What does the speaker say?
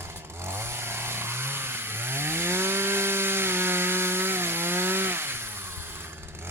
(no speech)